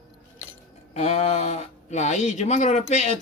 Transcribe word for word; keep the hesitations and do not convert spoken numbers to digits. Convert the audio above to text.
Ah, lai, cuma kalau dapet.